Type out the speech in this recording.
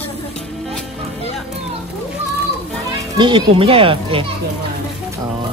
มีอีกกลุ่มไม่ใช่เหรอเอ๊ะ อ๋อ